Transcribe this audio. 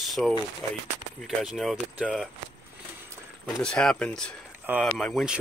So you guys know that when this happened, my windshield